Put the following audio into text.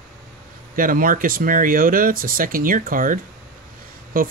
Got a Marcus Mariota. It's a second-year card.